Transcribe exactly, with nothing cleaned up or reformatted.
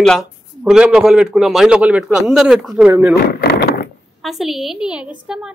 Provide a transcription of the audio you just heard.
ఇలా హృదయంలో ఒకళ్ళు పెట్టుకున్నా, మైండ్లో ఒకళ్ళు పెట్టుకున్నా, అందరూ పెట్టుకుంటున్నా మేడం నేను. అసలు ఏంటి ఎగస్ట్రా?